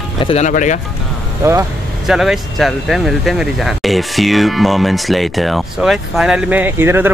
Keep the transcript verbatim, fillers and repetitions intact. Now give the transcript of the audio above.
ऐसे जाना पड़ेगा। तो चलो गाइस चलते हैं, मिलते हैं मेरी जान। A few moments later. So guys finally मैं इधर उधर।